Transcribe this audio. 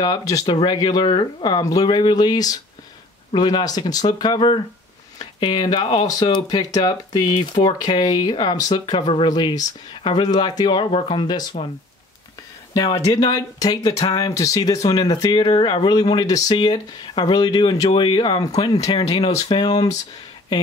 Up just the regular Blu-ray release. Really nice looking slipcover. And I also picked up the 4K slipcover release. I really like the artwork on this one. Now, I did not take the time to see this one in the theater. I really wanted to see it. I really do enjoy Quentin Tarantino's films.